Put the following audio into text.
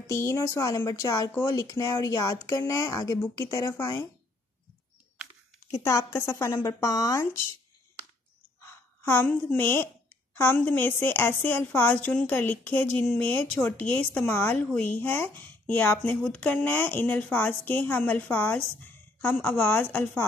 3 और सवाल नंबर 4 को लिखना है और याद करना है। आगे बुक की तरफ आएँ। किताब का सफ़ा नंबर 5। हमद में से ऐसे अल्फाज चुन कर लिखे जिनमें छोटी इस्तेमाल हुई है। ये आपने खुद करना है। इन अल्फाज के हम आवाज़ अल्फाज।